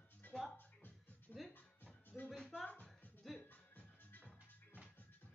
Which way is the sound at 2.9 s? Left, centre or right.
Centre.